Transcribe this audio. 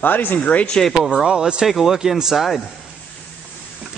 Body's in great shape overall. Let's take a look inside.